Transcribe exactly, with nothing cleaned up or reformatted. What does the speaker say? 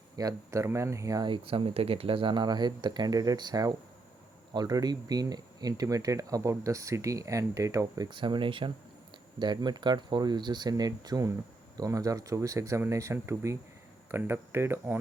या दरम्यान ह्या एक्झाम इथे घेतल्या जाणार आहेत. The candidates have already been intimated about the city and date of examination. The admit card for U G C NET June दोन हजार चोवीस examination to be conducted on.